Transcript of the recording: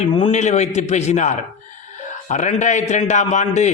முன்னிலை வைத்து பேசினார். 2002ஆம் ஆண்டு.